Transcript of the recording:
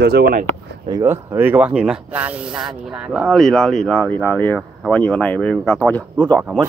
Giờ con này để gỡ. Đây các bác nhìn này. La lì la lì la lì la lì la lì la lì. Các bác nhìn con này bên càng to chưa? Đút giỏ cả mất.